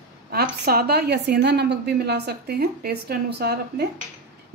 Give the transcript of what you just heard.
आप सादा या सेंधा नमक भी मिला सकते हैं टेस्ट अनुसार अपने।